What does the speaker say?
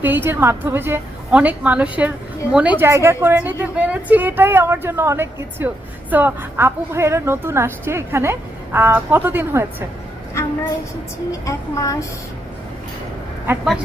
পেজের মাধ্যমে যে অনেক মানুষের মনে জায়গা করে নিতে পেরেছি, এটাই আমার জন্য অনেক কিছু। সো আপু ভাইয়েরা নতুন আসছে এখানে, কতদিন হয়েছে? আমরা এসেছি এক মাস। এক মাস।